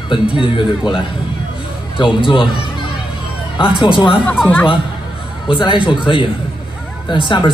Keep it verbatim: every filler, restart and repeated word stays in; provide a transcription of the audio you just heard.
本地的乐队过来，叫我们做。啊，听我说完，听我说完，我再来一首可以，但是下边。